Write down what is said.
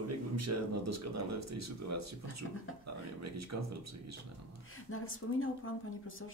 Człowiek bym się no, doskonale w tej sytuacji poczuł, a miałbym jakiś komfort psychiczny. No. No ale wspominał pan, panie profesorze,